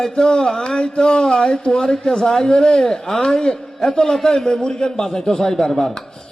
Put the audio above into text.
তো আঁই তোঁয়ার ইক্কা চাইয়েরে, আঁই এত লতায় মেমোরি গান বাজাইতো চাই বারবার।